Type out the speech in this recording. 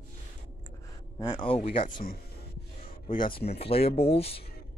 And, oh, we got some inflatables.